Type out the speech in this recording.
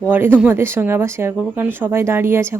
পরে তোমাদের সঙ্গে আবার শেয়ার করবো, কারণ সবাই দাঁড়িয়ে আছে।